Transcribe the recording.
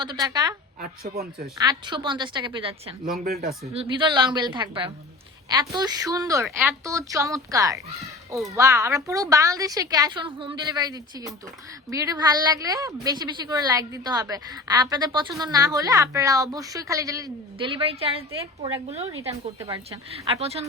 কত টাকা? 850। 850 টাকা পেয়ে যাচ্ছেন। লং বেল্ট আছে। ভিতর লং বেল্ট থাকবে। এত সুন্দর, এত চমৎকার। ও ওয়াও, আমরা পুরো বাংলাদেশে cash on home delivery দিচ্ছি কিন্তু। ভিডিও ভালো লাগলে বেশি বেশি করে লাইক দিতে হবে। আর আপনাদের পছন্দ না হলে আপনারা অবশ্যই খালি ডেলিভারি চার্জ দিয়ে প্রোডাক্টগুলো রিটার্ন করতে পারছেন। আর পছন্দ।